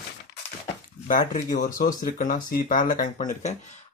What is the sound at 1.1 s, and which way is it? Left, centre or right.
Speech, left.